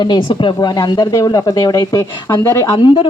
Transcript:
యేసు ప్రభు అని. అందరి దేవుళ్ళు ఒక దేవుడు అయితే అందరూ.